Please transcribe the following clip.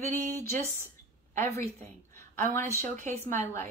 Just everything. I want to showcase my life.